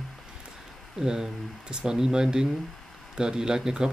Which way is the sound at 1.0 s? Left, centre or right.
Centre.